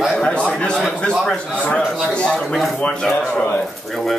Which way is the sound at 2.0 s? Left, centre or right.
Centre.